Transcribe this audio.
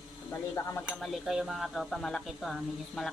So, bali baka magkamali kayo mga tropa, malaki to ha. Medyo malaki.